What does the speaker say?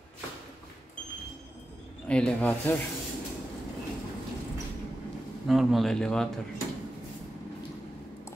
Elevator. Normal elevator.